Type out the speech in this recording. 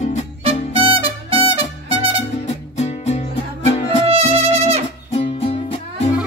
(no speech)